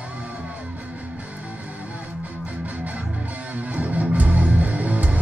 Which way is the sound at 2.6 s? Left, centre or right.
Right.